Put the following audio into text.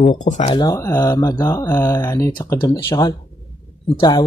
الوقوف على مدى يعني تقدم الأشغال نتاع.